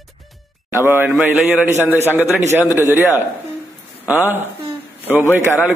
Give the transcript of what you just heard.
அப்ப இனிமே இளைஞரணி சங்கத்துல நீ சேர்ந்துட்ட சரியா? இப்ப போய் கரால்.